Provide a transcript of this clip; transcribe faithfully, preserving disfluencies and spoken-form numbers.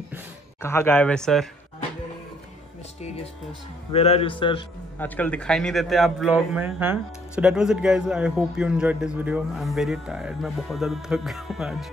कहाँ गायब है sir? Mysterious person. Where are you sir? आजकल दिखाई नहीं देते आप व्लॉग में। हाँ, so that was it guys, I hope you enjoyed this video. I am very tired, मैं बहुत ज़्यादा थक गया हूँ आज।